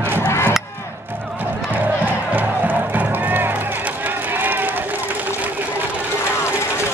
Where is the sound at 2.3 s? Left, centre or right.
Right.